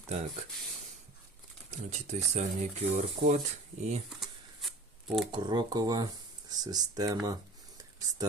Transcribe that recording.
Так, значить, той самий QR-код і покрокова система.